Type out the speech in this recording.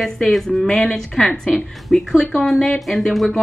That says manage content. We click on that and then we're going